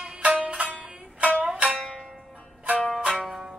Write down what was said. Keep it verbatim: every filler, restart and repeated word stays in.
(no speech)